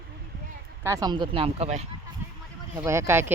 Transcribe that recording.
काय समजत नाही आमका बाय. हे बाय काय.